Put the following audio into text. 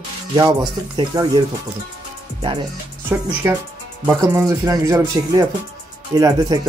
Yağ bastım. Tekrar geri topladım. Yani sökmüşken bakımlarınızı falan güzel bir şekilde yapın. İleride tekrar.